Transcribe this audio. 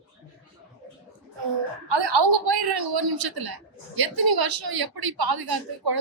அது அவங்க போயிடுறாங்க ஒரு நிமிஷத்துல. எத்தனை வருஷம் எப்படி பாதுகாத்து குழந்தை.